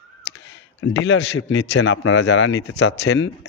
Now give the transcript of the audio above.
Dealership নিচ্ছেন, আপনারা যারা নিতে চাচ্ছেন।